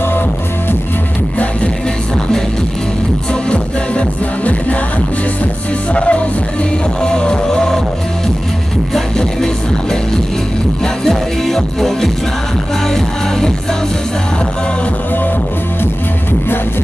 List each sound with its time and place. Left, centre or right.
3.4 s music: left
5.9 s music: left
11.1 s music: centre